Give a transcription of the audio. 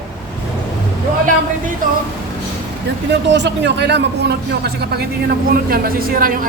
Yung alambre dito, yung tinutusok nyo, kailangan mabunot nyo kasi kapag hindi nyo nabunot yan, masisira yung